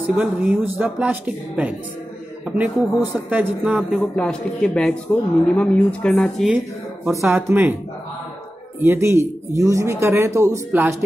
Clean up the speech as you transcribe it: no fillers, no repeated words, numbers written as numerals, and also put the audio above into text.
Reuse the plastic bags. अपने को हो सकता है जितना अपने को प्लास्टिक के बैग्स को मिनिमम यूज करना चाहिए और साथ में यदि यूज भी कर रहे हैं तो उस प्लास्टिक।